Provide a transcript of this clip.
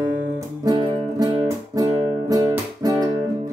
(no speech)